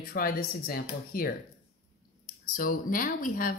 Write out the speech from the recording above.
Try this example here. So now we have